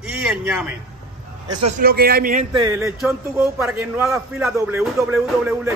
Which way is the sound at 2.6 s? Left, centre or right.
Centre.